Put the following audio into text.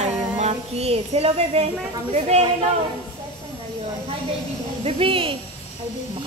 Yung mga kids. Hello, bebe. Bebe, hello. Hi, baby. Bebe.